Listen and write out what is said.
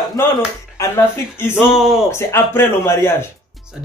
Non, non, en Afrique, ici, non, c'est après le mariage.